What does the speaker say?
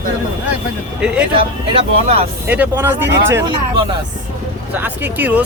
এটা বোনাস। এটা বোনাস দিয়ে দিচ্ছেন? বোনাস। আচ্ছা, আজকে কি রোজ?